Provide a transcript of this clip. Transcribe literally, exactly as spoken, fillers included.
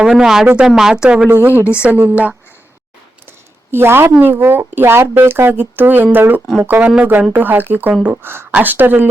ಅವನು ಆಡಿದ ಮಾತು ಅವಳಿಗೆ ಹಿಡಿಸಲಿಲ್ಲ. ಯಾರ್ ನೀವು? ಯಾರ್ ಬೇಕಾಗಿತ್ತು? ಎಂದಳು ಮುಖವನ್ನು ಗಂಟು ಹಾಕಿಕೊಂಡು. ಅಷ್ಟರಲ್ಲಿ.